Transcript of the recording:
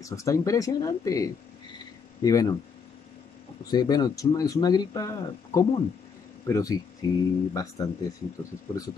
Eso está impresionante. Y bueno, bueno, es una gripa común, pero sí, sí, bastante. Sí. Entonces, por eso.